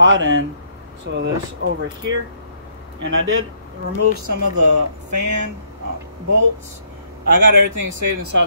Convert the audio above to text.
Hotend. So this over here, and I did remove some of the fan bolts. I got everything saved inside.